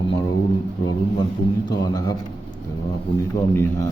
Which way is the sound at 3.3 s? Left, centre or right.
Centre.